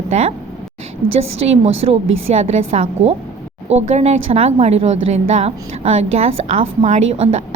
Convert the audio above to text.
Just ಈ ಮೊಸರು ಬಿಸಿ ಆದರೆ ಸಾಕು. ಒಗ್ಗರಣೆ ಚೆನ್ನಾಗಿ ಮಾಡಿರೋದ್ರಿಂದ ಗ್ಯಾಸ್ ಆಫ್ ಮಾಡಿ ಒಂದು.